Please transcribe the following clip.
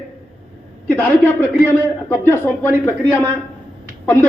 કે ધારો કે આ પ્રક્રિયામાં, કબજા સોંપવાની પ્રક્રિયામાં 15